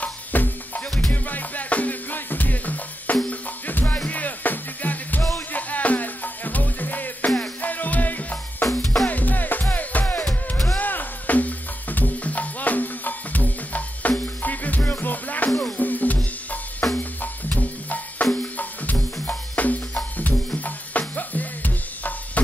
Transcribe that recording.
Then we get right back to the good shit. This right here, you got to close your eyes and hold your head back. 808. Hey, hey, hey, hey. Well, keep it real for Black Gold.